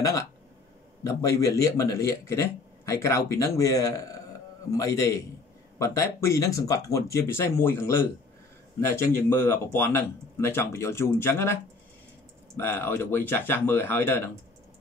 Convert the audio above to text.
ហ្នឹង ដើម្បីវាលាកមិនលាកគេទេ។ ហើយក្រៅពីហ្នឹងវាមិនអីទេ ប៉ុន្តែពីរហ្នឹងសង្កត់ធ្ងន់ ជាពិសេសមួយខាងលើណា។ អញ្ចឹងយើងមើលប្រព័ន្ធហ្នឹងនៅចង់បញ្យល់ជូនអញ្ចឹងណា បាទ ឲ្យទៅវ័យចាស់ចាស់មើលឲ្យហើយទៅហ្នឹង។